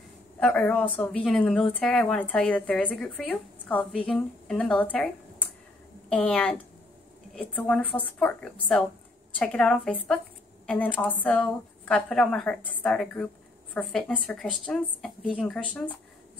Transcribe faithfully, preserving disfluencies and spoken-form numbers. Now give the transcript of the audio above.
Or also vegan in the military, I want to tell you that there is a group for you. It's called Vegan in the Military, and it's a wonderful support group. So check it out on Facebook. And then also, God put it on my heart to start a group for fitness for Christians, vegan Christians.